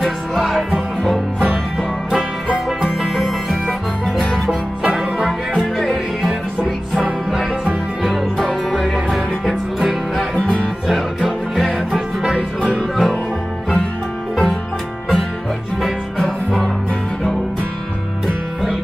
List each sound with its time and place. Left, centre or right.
0.0 s music: centre
2.8 s music: centre
4.5 s music: centre
5.8 s music: centre
6.6 s music: centre
7.3 s music: centre
10.3 s music: left
11.9 s music: centre
12.9 s music: centre
14.3 s music: centre
16.2 s music: centre